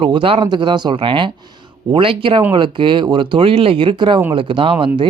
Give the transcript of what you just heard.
ஒரு உதாரணத்துக்கு தான் சொல்கிறேன். உழைக்கிறவங்களுக்கு, ஒரு தொழிலில் இருக்கிறவங்களுக்கு தான் வந்து.